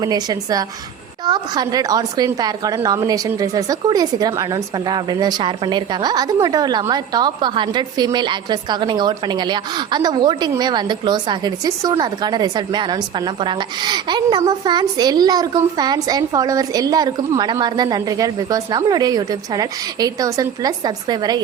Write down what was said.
Nominations, top 100 on screen பேருக்கான nomination ரிசல்ட்ஸை கூடிய சீக்கிரம் அனௌன்ஸ் பண்ணுறேன் அப்படின்னு ஷேர் பண்ணியிருக்காங்க. அது மட்டும் இல்லாமல் டாப் 100 ஃபீமேல் ஆக்ட்ரஸ்க்காக நீங்கள் ஓட் பண்ணீங்க இல்லையா, அந்த ஓட்டிங்குமே வந்து க்ளோஸ் ஆகிடுச்சு. சூன் அதுக்கான ரிசல்ட்டுமே அனௌன்ஸ் பண்ண போகிறாங்க. அண்ட் நம்ம ஃபேன்ஸ் எல்லாருக்கும், fans and followers எல்லாருக்கும் மனமார்ந்த நன்றிகள். Because நம்மளுடைய YouTube channel 8000+ சப்ஸ்கிரைபரை.